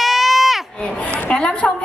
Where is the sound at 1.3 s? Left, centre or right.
Left.